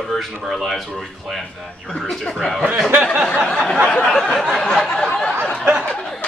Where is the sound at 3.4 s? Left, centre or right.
Left.